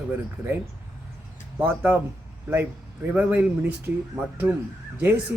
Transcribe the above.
இருக்கிறேன். பாத் of life revival ministry மற்றும் ஜேசி.